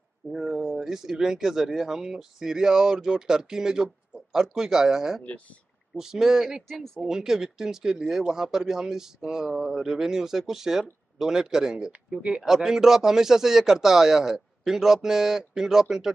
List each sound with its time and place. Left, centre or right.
0.3 s speech: centre